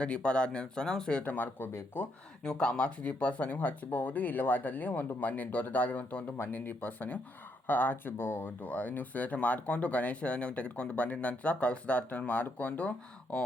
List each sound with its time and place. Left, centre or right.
0.0 s speech: left
1.2 s speech: left
1.5 s speech: left
2.4 s speech: centre; by 8.5 s left
8.6 s speech: left